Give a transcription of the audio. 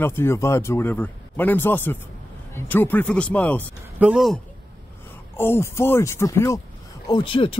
Out the vibes or whatever. My name's Asif. To a pre for the smiles. Below. Oh, fudge for Peel. Oh, shit.